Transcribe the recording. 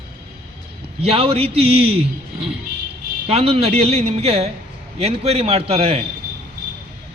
ಯಾವ ರೀತಿ ಈ ಕಾನೂನಿನ ಅಡಿಯಲ್ಲಿ ನಿಮಗೆ ಎನ್ಕ್ವೈರಿ ಮಾಡ್ತಾರೆ?